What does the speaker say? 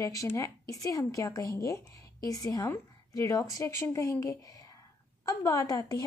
Reaction है इसे हम क्या कहेंगे, इसे हम रिडॉक्स रिएक्शन कहेंगे। अब बात आती है।